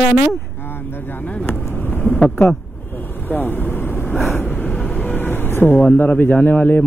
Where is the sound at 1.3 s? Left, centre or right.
Left.